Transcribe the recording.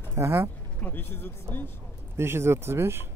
Aha. 535. 535.